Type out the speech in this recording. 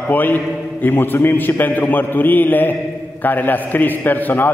Apoi îi mulțumim și pentru mărturiile care le-a scris personal.